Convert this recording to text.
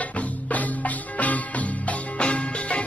(no speech)